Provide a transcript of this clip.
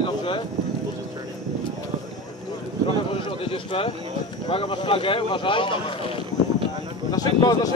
Dobrze. Trochę możesz odejść jeszcze. Uwaga, masz flagę, uważaj. Za szybko, za szybko.